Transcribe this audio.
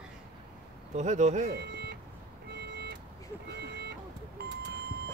더 해, 더 해.